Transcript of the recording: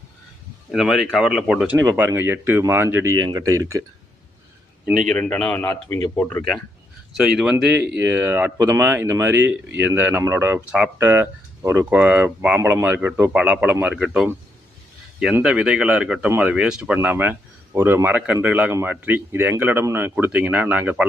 இந்த மாதிரி கவரில் போட்டு வச்சுன்னு இப்போ பாருங்கள், 8 மாஞ்செடி என்கிட்ட இருக்குது. இன்றைக்கி 2 அணா நாற்று இங்கே போட்டிருக்கேன். ஸோ இது வந்து அற்புதமாக இந்த மாதிரி இந்த நம்மளோட சாப்பிட்ட ஒரு மாம்பழமாக இருக்கட்டும், பலாப்பழமாக இருக்கட்டும், எந்த விதைகளாக இருக்கட்டும், அதை வேஸ்ட் பண்ணாமல் ஒரு மரக்கன்றுகளாக மாற்றி இது எங்களிடம் கொடுத்தீங்கன்னா நாங்கள் பல.